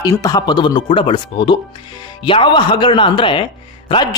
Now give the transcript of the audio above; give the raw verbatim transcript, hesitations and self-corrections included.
ಇಂತಹ ಪದವನ್ನು ಕೂಡ ಬಳಸಬಹುದು. ಯಾವ ಹಗರಣ ಅಂದ್ರೆ ರಾಜ್ಯ.